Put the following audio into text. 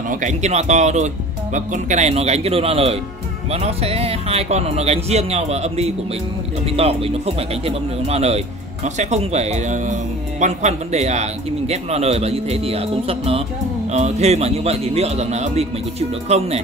Nó gánh cái loa to thôi, và con cái này nó gánh cái đôi loa lời, và nó sẽ hai con nó gánh riêng nhau, và âm ly của mình, âm ly to của mình nó không phải gánh thêm âm loa lời, nó sẽ không phải băn khoăn vấn đề khi mình ghép loa lời và như thế thì công suất nó thêm mà như vậy thì liệu rằng là âm ly của mình có chịu được không này.